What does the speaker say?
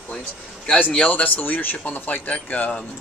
Planes. Guys in yellow, that's the leadership on the flight deck.